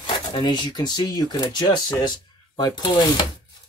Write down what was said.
And as you can see, you can adjust this by pulling.